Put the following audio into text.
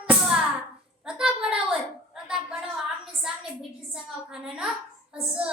प्रतापगडावर आमने सामने ब्रिटिश संघाव खानानं. असं.